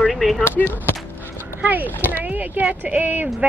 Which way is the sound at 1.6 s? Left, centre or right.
Right.